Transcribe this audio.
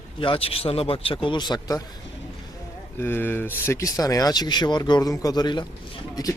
Yağ çıkışlarına bakacak olursak da 8 tane yağ çıkışı var gördüğüm kadarıyla. 2